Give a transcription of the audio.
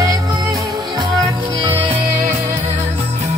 Your kiss.